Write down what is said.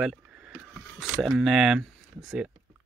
Och sen se.